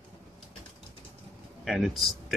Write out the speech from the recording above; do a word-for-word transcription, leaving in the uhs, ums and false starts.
And it's